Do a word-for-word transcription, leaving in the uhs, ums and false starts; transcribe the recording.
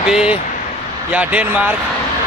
बे या डेनमार्क।